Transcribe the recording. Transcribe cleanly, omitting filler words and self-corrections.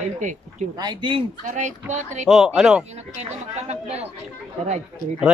Riding. Sa right po, 350. Oh, ano? Yung pwede magpatakbo. Sa right.